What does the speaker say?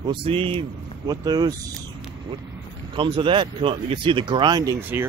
We'll see what comes of that. You can see the grindings here.